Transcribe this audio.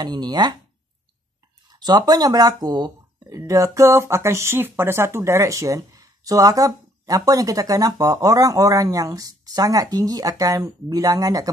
Ini ya. So apa yang berlaku, the curve akan shift pada satu direction. So apa yang kita akan nampak, orang-orang yang sangat tinggi akan bilangan akan